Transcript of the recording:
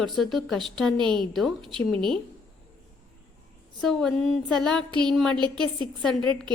ಒರೆಸೋದು ಕಷ್ಟನೇ ಇದು ಚಿಮಣಿ. ಸೊ ಒಂದು ಸಲ ಕ್ಲೀನ್ ಮಾಡಲಿಕ್ಕೆ 600.